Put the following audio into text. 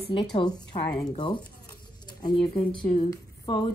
Little triangle, and you're going to fold.